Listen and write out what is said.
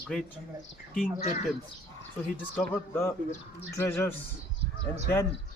Great King Tetem's. So he discovered the treasures, and then